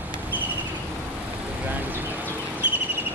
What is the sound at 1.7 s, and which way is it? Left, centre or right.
Vehicle, right.